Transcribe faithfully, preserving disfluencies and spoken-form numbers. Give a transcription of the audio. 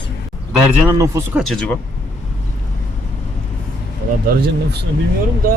Darıca'nın nüfusu kaç acaba? Valla Darıca'nın nüfusunu bilmiyorum da.